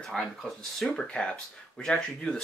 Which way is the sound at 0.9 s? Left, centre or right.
Centre.